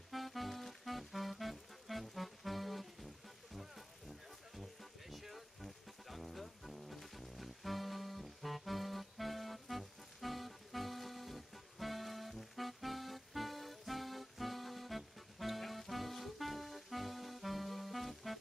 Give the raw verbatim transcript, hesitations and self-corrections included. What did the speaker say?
Lächeln, danke.